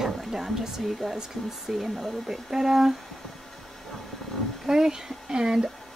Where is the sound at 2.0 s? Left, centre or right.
Centre.